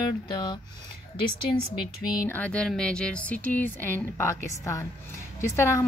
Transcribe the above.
The distance between other major cities in Pakistan. जिस तरह हम।